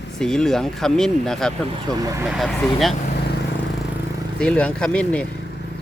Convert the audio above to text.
สีเหลืองขมิ้นนะครับท่านผู้ชมนะครับ สีเนี้ย สีเหลืองขมิ้นนี่